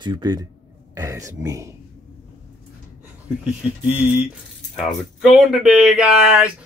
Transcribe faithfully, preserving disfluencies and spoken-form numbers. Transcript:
Stupid as me. How's it going today, guys?